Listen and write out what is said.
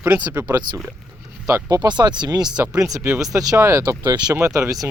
В принципі, працює. Так, по посадці місця, в принципі, вистачає. Тобто, якщо метр